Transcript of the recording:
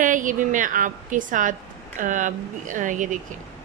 ये भी मैं आपके साथ ये देखें।